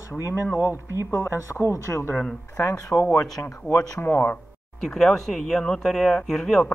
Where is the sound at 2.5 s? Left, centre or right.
Left.